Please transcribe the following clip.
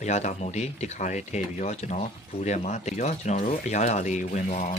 အရသာမှုန့်တွေဒီခါလေးထည့်ပြီးတော့ကျွန်တော်ဘူးထဲမှာပြီးတော့ကျွန်တော်တို့အရသာလေးဝင်သွားအောင်။